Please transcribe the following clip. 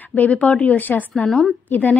Baby powder use చేస్తున్నాను. ఇదనే.